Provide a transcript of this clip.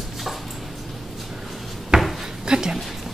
God damn it.